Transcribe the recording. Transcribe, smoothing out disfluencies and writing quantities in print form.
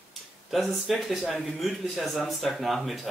Das ist wirklich ein gemütlicher Samstagnachmittag.